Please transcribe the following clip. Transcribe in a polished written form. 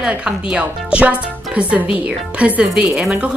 เลยคำเดียว just persevere persevere มันก็คือ